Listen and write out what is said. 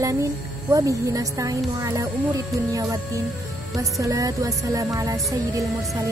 Alamin wa bihi nasta'inu ala umuri dunya waddin. Wassalatu wassalamu ala sayyidil mursalin.